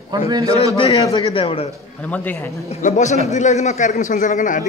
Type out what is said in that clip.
देखाएको छ कि त्यहाँबाट? अनि मैले देखाएँ। ल बसन्तजीलाई चाहिँ म कार्यक्रम सञ्चालन गर्न हार्दिक।